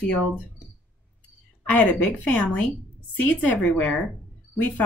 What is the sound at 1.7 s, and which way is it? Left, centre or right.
A woman's voice, left.